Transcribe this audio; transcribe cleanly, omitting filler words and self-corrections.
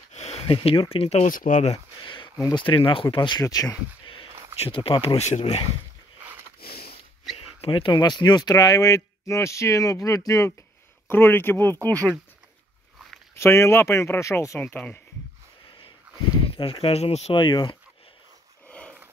Юрка не того склада. Он быстрее нахуй пошлет, чем что-то попросит, бля. Поэтому вас не устраивает на сено, блядь, нет. Кролики будут кушать. Своими лапами прошелся он там. Даже каждому свое.